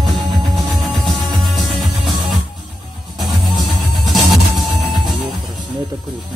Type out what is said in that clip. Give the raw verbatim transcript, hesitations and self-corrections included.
Ёпрст, ну это круто.